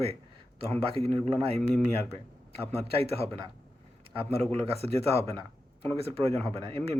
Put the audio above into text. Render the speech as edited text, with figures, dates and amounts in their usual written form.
তখন বাকি জিনিসগুলো না এমনি এমনি আসবে। আপনার চাইতে হবে না, আপনার ওগুলোর কাছে যেতে হবে না, কোনো কিছুর প্রয়োজন হবে না, এমনি।